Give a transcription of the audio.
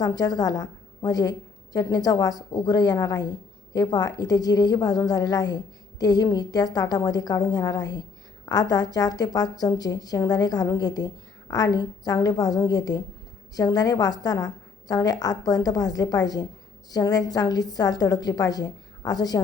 चमचाच घाला, म्हणजे चटणीचा वास उग्र येणार नाही. हे पहा, इथे जिरेही भाजून झालेलं आहे, तेही मी त्याच ताटामध्ये काढून घेणार आहे. आता 4 ते 5 चमचे शेंगदाणे घालून घेते आणि चांगले भाजून घेते. शेंगदाणे भाजताना चांगले आतपर्यंत भाजले पाहिजे, शेंगदाण्याची चांगली साल तडकली पाहिजे असं.